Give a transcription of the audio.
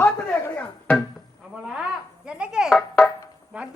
பார்த்ததே கிடையாது. அவளா என்னங்க?